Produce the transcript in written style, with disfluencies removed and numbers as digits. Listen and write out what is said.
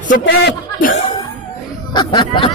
Support!